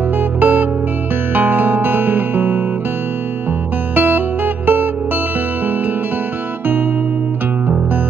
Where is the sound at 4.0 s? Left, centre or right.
Right.